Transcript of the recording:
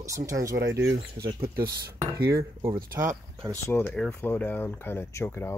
Sometimes what I do is I put this here over the top, kind of slow the airflow down, kind of choke it out.